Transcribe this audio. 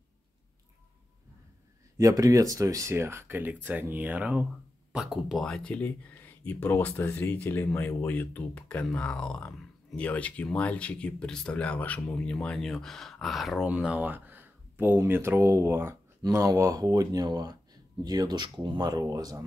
Я приветствую всех коллекционеров, покупателей и просто зрителей моего YouTube канала. Девочки и мальчики, представляю вашему вниманию огромного полметрового новогоднего Дедушку Мороза.